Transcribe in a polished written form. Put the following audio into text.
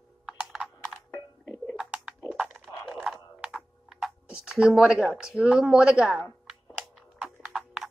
Just two more to go. Two more to go.